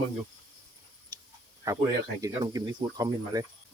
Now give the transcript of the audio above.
บิ่งอยู่ หากผู้ใดอยากให้กินกับน้ำจิ้มซีฟู้ดคอมเมนต์มาเลย